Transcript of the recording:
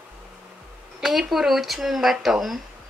E por último, um batom.